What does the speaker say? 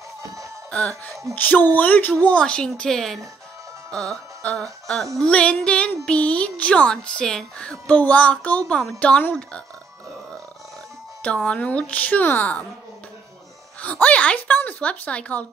George Washington. Lyndon B. Johnson, Barack Obama, Donald Trump. Oh yeah, I just found this website called